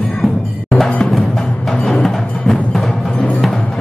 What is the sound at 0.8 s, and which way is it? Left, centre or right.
Music, left.